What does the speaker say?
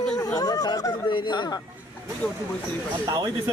আমরা খারাপ কিছু দেইনি। তাওই দিছে।